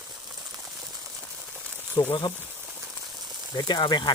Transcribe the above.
สุกแล้วครับ เดี๋ยวจะเอาไปหั่น